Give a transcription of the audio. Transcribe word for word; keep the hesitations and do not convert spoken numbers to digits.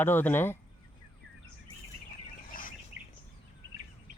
అవుతున్నాయి.